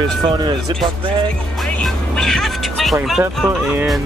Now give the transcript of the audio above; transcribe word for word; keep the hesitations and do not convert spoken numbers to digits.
His phone in a Ziploc bag. We have to Playing Peppa and.